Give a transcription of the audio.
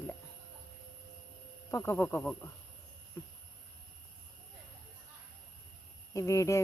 പൊക്കോ പൊക്കോ പൊക്കോ. ഈ വീഡിയോ.